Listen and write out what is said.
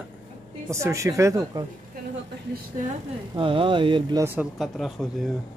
بس شي فاتو. كانوا تطيح لي الشتاء. هي البلاصة القطرة خوتي.